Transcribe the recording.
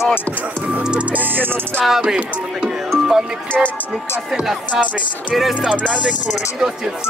Es que no sabe, pa' mí que nunca se la sabe. ¿Quieres hablar de corridos y el